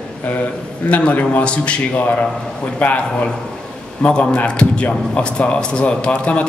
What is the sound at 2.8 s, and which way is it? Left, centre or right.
Speech, left.